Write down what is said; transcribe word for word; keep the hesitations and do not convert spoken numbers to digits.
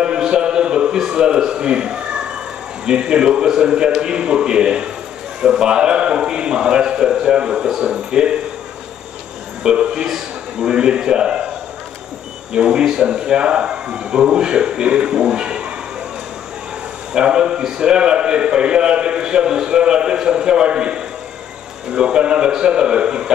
दिवसात जर बत्तीस हजार असतील, जिथे लोकसंख्या तीन कोटी आहे, तर बारा कोटी महाराष्ट्राच्या लोकसंख्येत बत्तीस गुणिले चार एवढी संख्या उद्भवू शकते, होऊ शकते. त्यामुळे तिसऱ्या लाटेत, पहिल्या लाटेपेक्षा दुसऱ्या लाटेत संख्या वाढली. लोकांना लक्षात आलं की.